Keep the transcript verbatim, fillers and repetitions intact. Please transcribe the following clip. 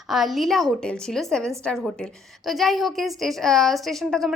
লীলা hotel ছিল, seven star hotel. তো যাই হোক, এই স্টেশনটা তোমরা।